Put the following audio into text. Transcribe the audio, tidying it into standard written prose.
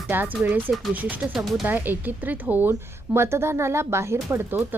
त्याच वेळेस एक विशिष्ट समुदाय एकत्रित होऊन मतदानाला बाहेर पडतो.